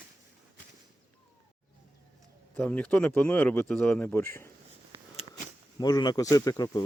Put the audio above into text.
Там ніхто не планує робити зелений борщ. Можу накосити кропиви.